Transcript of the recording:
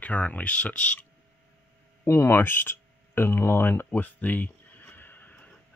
Currently sits almost in line with the